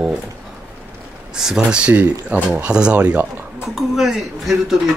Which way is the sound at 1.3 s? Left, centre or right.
Centre.